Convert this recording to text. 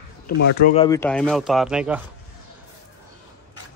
टमाटरों का भी टाइम है उतारने का।